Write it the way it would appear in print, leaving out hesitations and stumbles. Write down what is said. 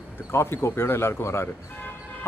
Coffee கோப்பையோடு எல்லாருக்கும் வராரு.